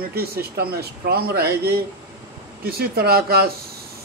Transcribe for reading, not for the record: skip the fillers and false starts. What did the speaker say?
Immunity system strong रहेगी, किसी तरह का।